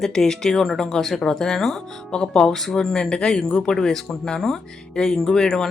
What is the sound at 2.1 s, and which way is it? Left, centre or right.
Speech, centre.